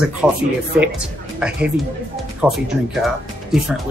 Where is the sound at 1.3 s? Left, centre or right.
Centre.